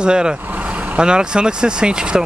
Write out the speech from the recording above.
Zero. Aí na hora que você anda que você sente que tá.